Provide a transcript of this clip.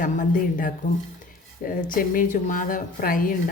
ചമ്മന്തി ഉണ്ടാക്കും, ചെമ്മീൻ ചുമ്മാതെ ഫ്രൈ.